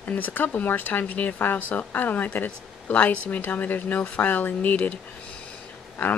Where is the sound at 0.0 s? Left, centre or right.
Left.